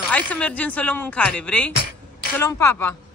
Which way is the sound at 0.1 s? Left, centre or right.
Centre.